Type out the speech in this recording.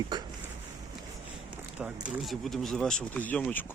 Так, друзі, будемо завершувати зйомочку.